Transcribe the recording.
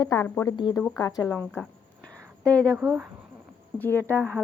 তারপরে দিয়ে দেবো কাঁচা লঙ্কা। তো এই দেখো জিরেটা।